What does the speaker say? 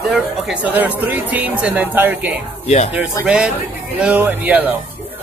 Okay, so there's three teams in the entire game. Yeah. There's red, blue, and yellow.